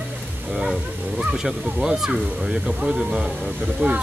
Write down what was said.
Розпочати таку акцію, яка пройде на території.